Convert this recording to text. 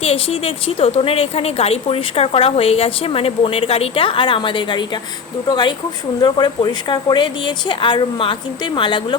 এসেই দেখছি তোতনের এখানে গাড়ি পরিষ্কার করা হয়ে গেছে, মানে বোনের গাড়িটা আর আমাদের গাড়িটা, দুটো গাড়ি খুব সুন্দর করে পরিষ্কার করে দিয়েছে। আর মা কিন্তু এই মালাগুলো